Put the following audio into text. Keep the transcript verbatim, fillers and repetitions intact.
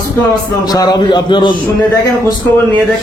Sir, আপনি আপনি আরো শুনে দেখেন, খোঁজ খবর নিয়ে দেখেন।